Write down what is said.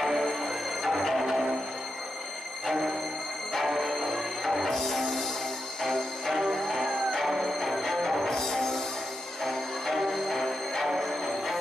(no speech)